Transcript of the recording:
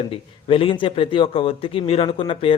వెలిగించే ప్రతి ఒక్క ఒత్తికి మీరు అనుకున్న పేరు.